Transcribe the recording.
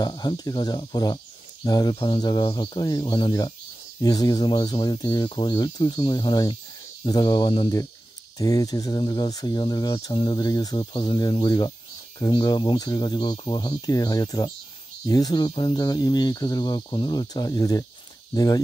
함께 가자. 보라, 나를 파는 자가 가까이 왔느니라. 예수께서 말씀하실 때에 곧 12 중의 하나인 유다가 왔는데 대제사장들과 서기관들과 장로들에게서 파송된 무리가 금과 몽치를 가지고 그와 함께 하였더라. 예수를 파는 자가 이미 그들과 권호를 짜 이르되 내가